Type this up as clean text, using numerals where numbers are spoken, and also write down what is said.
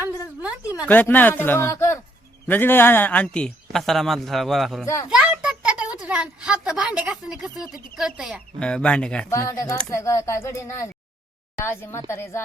म्हणती मला. कळत नाही का तुला मग? गोळा कर. नदीला आणती पसारा माझा गोळा करून. जा. जा टट्टा उठून आण. हात भांडे घासणे कसं होतं ते कळतं या. भांडे काय. भांडे घासाय काय गडी नाही आजी म्हातारे जा.